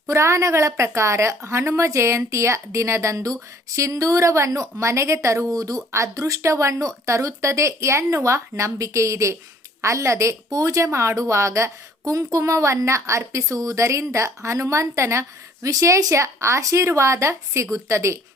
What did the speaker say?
ಪುರಾಣಗಳ ಪ್ರಕಾರ ಹನುಮ ಜಯಂತಿಯ ದಿನದಂದು ಸಿಂಧೂರವನ್ನು ಮನೆಗೆ ತರುವುದು ಅದೃಷ್ಟವನ್ನು ತರುತ್ತದೆ ಎನ್ನುವ ನಂಬಿಕೆಯಿದೆ. ಅಲ್ಲದೆ ಪೂಜೆ ಮಾಡುವಾಗ ಕುಂಕುಮವನ್ನು ಅರ್ಪಿಸುವುದರಿಂದ ಹನುಮಂತನ ವಿಶೇಷ ಆಶೀರ್ವಾದ ಸಿಗುತ್ತದೆ.